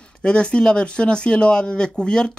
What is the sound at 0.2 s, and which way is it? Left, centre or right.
Speech, left.